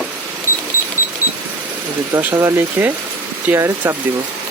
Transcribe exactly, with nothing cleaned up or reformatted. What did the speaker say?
এই যে দশ হাজার লিখে টিআরে চাপ দিব।